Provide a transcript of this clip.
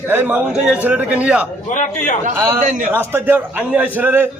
এই মামুন এই ছেলেটাকে নিয়ে রাস্তা দিয়ে আনিয়ে এই ছেলেরে।